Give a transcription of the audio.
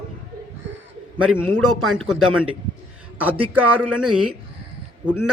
మరి మూడో పాయింట్కి వద్దామండి. అధికారులని ఉన్న